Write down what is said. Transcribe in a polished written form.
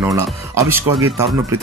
ඕන. අවිෂ්ක වගේ තරුණ.